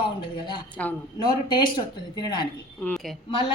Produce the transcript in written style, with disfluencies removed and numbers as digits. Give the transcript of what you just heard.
బాగుండదు కదా. అవును. నోరు టేస్ట్ వస్తుంది తినడానికి. ఓకే. మళ్ళీ.